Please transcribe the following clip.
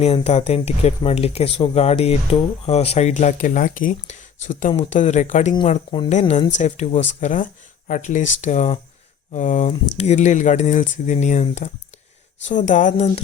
ಅಂತ ಅಥೆಂಟಿಕೇಟ್ ಮಾಡಲಿಕ್ಕೆ. ಸೊ ಗಾಡಿ ಇಟ್ಟು ಸೈಡ್ ಲಾಕೆಲ್ಲ ಹಾಕಿ ಸುತ್ತಮುತ್ತ ರೆಕಾರ್ಡಿಂಗ್ ಮಾಡಿಕೊಂಡೆ ನನ್ನ ಸೇಫ್ಟಿಗೋಸ್ಕರ, ಅಟ್ಲೀಸ್ಟ್ ಇರಲಿ ಇಲ್ಲಿ ಗಾಡಿ ನಿಲ್ಲಿಸಿದ್ದೀನಿ ಅಂತ. ಸೊ ಅದಾದ ನಂತರ.